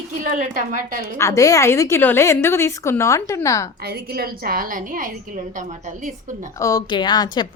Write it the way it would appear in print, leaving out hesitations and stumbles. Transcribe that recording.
కిలోల టమాటాలు. అదే 5 కిలోలే ఎందుకు తీసుకున్నావు అంటున్నా. 5 కిలోలు చాలని 5 కిలోల టమాటాలు తీసుకున్నా. ఓకే, చెప్పు.